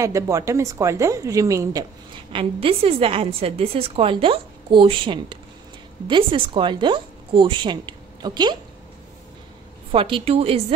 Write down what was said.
At the bottom is called the remainder. And this is the answer. This is called the quotient. This is called the quotient. Okay. 42 is